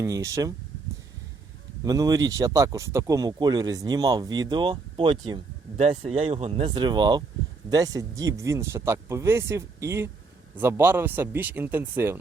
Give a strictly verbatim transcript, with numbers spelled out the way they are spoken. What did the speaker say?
Темнішим. Минулоріч я також в такому кольорі знімав відео, потім десять, я його не зривав, десять діб він ще так повисів і забарвився більш інтенсивно.